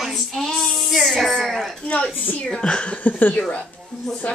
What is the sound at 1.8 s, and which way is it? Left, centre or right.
Speech, left.